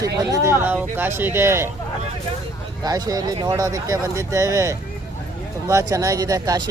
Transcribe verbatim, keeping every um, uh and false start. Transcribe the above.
ಬಂದಿದ್ದೀವಿ ನಾವು ಕಾಶಿಗೆ. ಕಾಶಿಯಲ್ಲಿ ನೋಡೋದಕ್ಕೆ ಬಂದಿದ್ದೇವೆ. ತುಂಬ ಚೆನ್ನಾಗಿದೆ ಕಾಶಿ.